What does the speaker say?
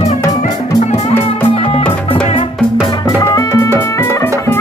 (no speech)